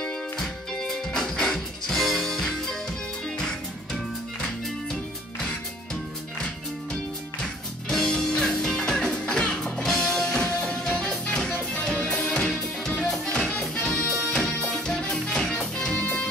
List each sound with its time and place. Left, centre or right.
0.0 s music: centre
7.9 s music: centre; by 12.4 s left
12.4 s music: centre